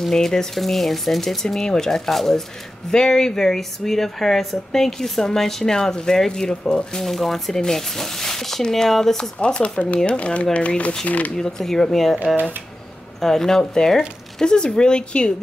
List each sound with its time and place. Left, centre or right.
0.0 s speech: centre
7.1 s speech: centre
9.4 s speech: left
11.3 s speech: centre
13.2 s speech: centre